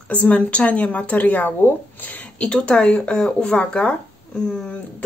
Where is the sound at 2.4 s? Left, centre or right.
Centre.